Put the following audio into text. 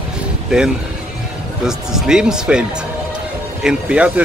Denn das Lebensfeld entbehrt ja